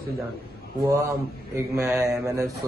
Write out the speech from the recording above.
से जान वो एक मैंने।